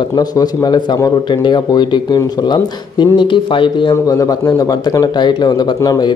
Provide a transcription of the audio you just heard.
பார்த்தீங்கன்னா சோசியல் மீடியாவில் செம ஒரு ட்ரெண்டிங்காக போயிட்டு இருக்குன்னு சொல்லலாம். இன்றைக்கி 5 PM வந்து பார்த்தீங்கன்னா இந்த படத்துக்கான டைட்டில் வந்து பார்த்தீங்கன்னா நம்ம.